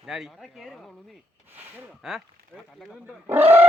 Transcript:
ഞാടി. ഏ?